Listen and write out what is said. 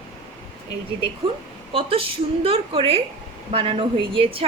এই যে দেখুন কত সুন্দর করে বানানো হয়ে গিয়েছে।